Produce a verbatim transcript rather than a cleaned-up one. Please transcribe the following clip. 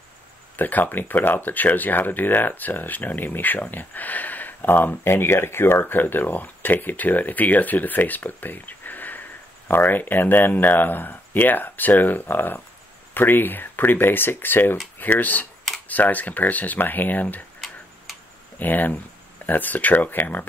the company put out that shows you how to do that, so there's no need me showing you. Um, and you got a Q R code that will take you to it if you go through the Facebook page. All right, and then, uh, yeah, so uh, pretty, pretty basic. So here's size comparison. Here's my hand, and that's the trail camera.